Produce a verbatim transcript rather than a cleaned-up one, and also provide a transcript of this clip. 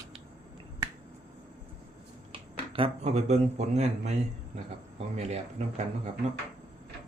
ครับเอาไปเบิ่งผลงานใหม่นะครับ ของแม่แหลบนำกันเนาะครับเนาะ